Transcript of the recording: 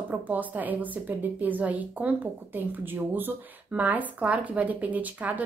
A proposta é você perder peso aí com pouco tempo de uso, mas claro que vai depender de cada